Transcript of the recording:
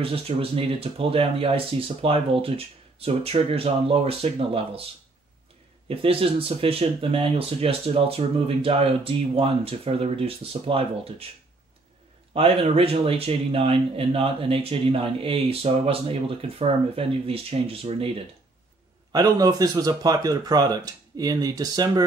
Resistor was needed to pull down the IC supply voltage so it triggers on lower signal levels. If this isn't sufficient, the manual suggested also removing diode D1 to further reduce the supply voltage. I have an original H89 and not an H89A, so I wasn't able to confirm if any of these changes were needed. I don't know if this was a popular product. In the December